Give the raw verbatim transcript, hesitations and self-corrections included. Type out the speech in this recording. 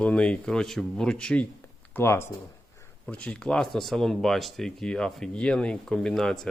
Коротше, бурчить класно. Бурчить класно, салон, бачите, який офігенний, комбінація.